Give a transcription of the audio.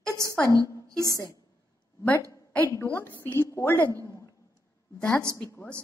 "It's funny," he said, "but I don't feel cold anymore." "That's because